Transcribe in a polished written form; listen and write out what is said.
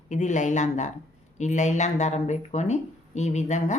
ఇది లైలాన్ దారం. ఈ లైలాన్ దారం పెట్టుకొని ఈ విధంగా.